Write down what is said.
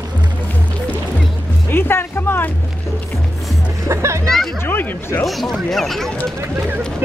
Ethan, come on. He's enjoying himself. Oh, yeah.